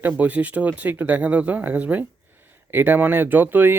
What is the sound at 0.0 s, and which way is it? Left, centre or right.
Speech, right.